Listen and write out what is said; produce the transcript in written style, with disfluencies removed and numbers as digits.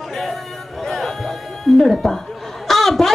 ನೋಡಪ್ಪ, ಆ.